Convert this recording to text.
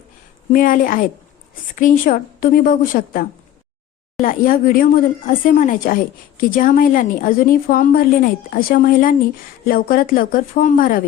मिळाले आहेत. स्क्रीनशॉट तुम्ही बघू शकता. मला या व्हिडिओमधून असे म्हणायचे आहे की ज्या महिलांनी अजूनही फॉर्म भरले नाहीत, अशा महिलांनी लवकरात लवकर फॉर्म भरावे.